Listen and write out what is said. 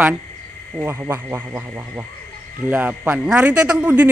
Wah, wah, wah, wah, wah, wah. 8. Ngarite teng pundi?